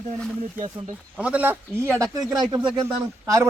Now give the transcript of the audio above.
വ്യത്യാസമുണ്ട്. അതല്ല, ഈ ഇടക്ക് നിൽക്കുന്ന ഐറ്റംസ് ഒക്കെ എന്താണ്? ആര്?